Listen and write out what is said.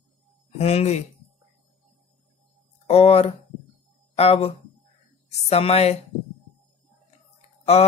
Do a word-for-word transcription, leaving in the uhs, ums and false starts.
होंगे। और अब समय।